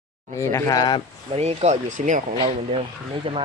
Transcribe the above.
นี่นะครับ วันนี้ก็อยู่ channel ของเราเหมือนเดิมวันนี้จะมา